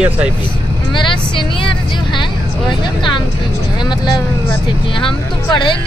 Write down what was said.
SIP। मेरा सीनियर जो है वही काम की है, मतलब अथी की। हम तो पढ़े।